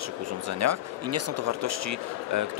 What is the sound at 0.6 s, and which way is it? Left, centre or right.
Speech, right.